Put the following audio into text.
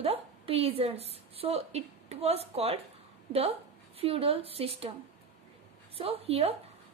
The peasants. So it was called the feudal system. So here